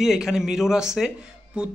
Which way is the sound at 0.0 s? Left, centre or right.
Centre.